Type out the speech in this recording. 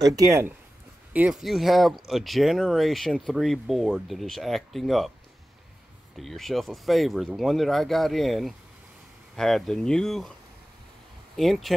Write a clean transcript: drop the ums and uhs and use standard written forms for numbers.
Again, if you have a Generation 3 board that is acting up, do yourself a favor. The one that I got in had the new Intel.